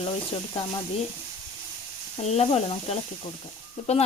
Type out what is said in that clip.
ഒഴിച്ചു കൊടുത്താൽ മതി. നല്ലപോലെ നമുക്ക് ഇളക്കി കൊടുക്കാം. ഇപ്പോൾ.